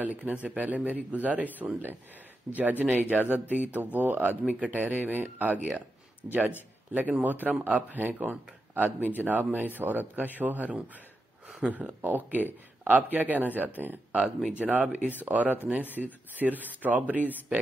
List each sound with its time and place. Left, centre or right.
0.0 s speech: right
2.5 s speech: right
6.9 s speech: right
12.0 s speech: right